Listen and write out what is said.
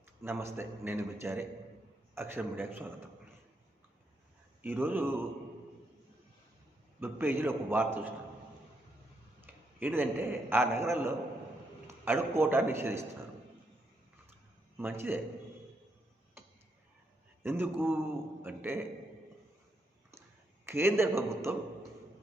నమస్తే, నేను విచారే, అక్షరం మీడియాకు స్వాగతం. ఈరోజు వెబ్ పేజీలో ఒక వార్త చూసినాను. ఏంటంటే ఆ నగరంలో అడుక్కోవటాన్ని నిషేధిస్తున్నారు. మంచిదే. ఎందుకు అంటే కేంద్ర ప్రభుత్వం